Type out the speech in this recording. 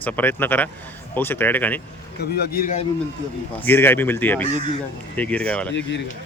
प्रयत्न करा. पाहू शकता या ठिकाणी. कभी गिर गाय भी मिलती है अपने पास. गिर गाय भी मिलती है अभी? ये गिर गाय. हे गिर गाय वाला. ये गिर गाय.